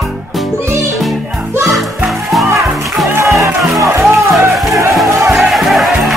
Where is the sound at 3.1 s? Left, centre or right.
Right.